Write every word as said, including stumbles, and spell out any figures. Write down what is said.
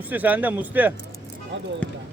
Musti sende Musti. Hadi oğlum.